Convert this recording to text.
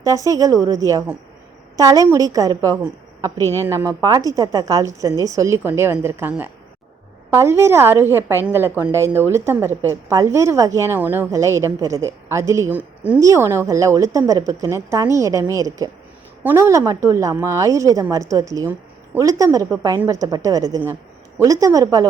தசைகள் உறுதியாகும், தலைமுடி கருப்பாகும் அப்படின்னு நம்ம பாட்டி தாத்தா காலத்துலேருந்தே சொல்லிக்கொண்டே வந்திருக்காங்க. பல்வேறு ஆரோக்கிய பயன்களை கொண்ட இந்த உளுத்தம்பருப்பு பல்வேறு வகையான உணவுகளை இடம்பெறுது. அதுலேயும் இந்திய உணவுகளில் உளுத்தம்பருப்புக்குன்னு தனி இடமே இருக்குது. உணவில் மட்டும் இல்லாமல் ஆயுர்வேத மருத்துவத்துலேயும் உளுத்தம்பருப்பு பயன்படுத்தப்பட்டு வருதுங்க. உளுத்தம்பருப்பால்.